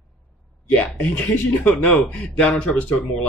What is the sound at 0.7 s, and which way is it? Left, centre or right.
Speech, centre.